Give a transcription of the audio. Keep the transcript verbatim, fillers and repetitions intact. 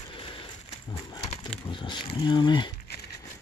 Dobra, tu pozasłaniamy.